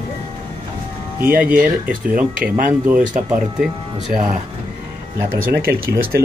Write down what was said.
Y ayer estuvieron quemando esta parte, o sea, la persona que alquiló este